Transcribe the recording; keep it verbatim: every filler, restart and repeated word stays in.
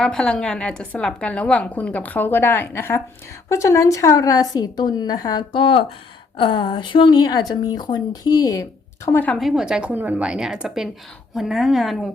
พลังงานอาจจะสลับกันระหว่างคุณกับเขาก็ได้นะคะ เพราะฉะนั้นชาวราศีตุลนะคะก็ ช่วงนี้อาจจะมีคนที่เข้ามาทำให้หัวใจคุณหวั่นไหวเนี่ยอาจจะเป็นหัวหน้างานของ